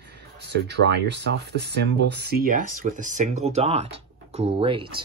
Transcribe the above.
So draw yourself the symbol CS with a single dot. Great.